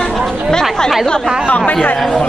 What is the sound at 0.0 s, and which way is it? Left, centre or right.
Chatter, centre.